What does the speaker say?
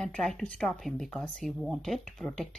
Tried to stop him because he wanted to protect.